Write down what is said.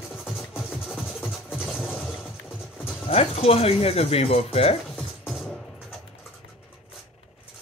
That's cool how he has a rainbow effect.